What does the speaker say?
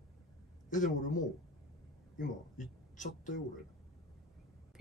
え、でも俺もう今行っちゃったよ、俺。